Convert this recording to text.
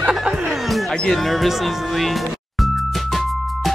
I get nervous easily.